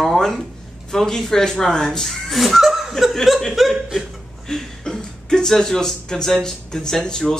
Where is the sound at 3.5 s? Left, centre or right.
Centre.